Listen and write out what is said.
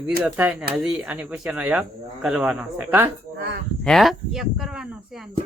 બીજો થાય ને હજી આની પછીનો એક કરવાનો છે કા? હા. હે? એક કરવાનો છે આની.